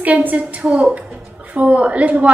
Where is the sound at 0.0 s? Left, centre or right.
Right.